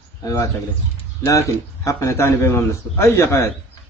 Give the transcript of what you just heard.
أيوه تقلي، لكن حقنا تاني بي ما بنسكت اي قائد.